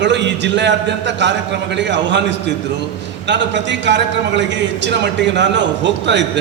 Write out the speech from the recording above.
ಈ ಜಿಲ್ಲೆಯಾದ್ಯಂತ ಕಾರ್ಯಕ್ರಮಗಳಿಗೆ ಆಹ್ವಾನಿಸ್ತಿದ್ರು. ನಾನು ಪ್ರತಿ ಕಾರ್ಯಕ್ರಮಗಳಿಗೆ ಹೆಚ್ಚಿನ ಮಟ್ಟಿಗೆ ನಾನು ಹೋಗ್ತಾ ಇದ್ದೆ.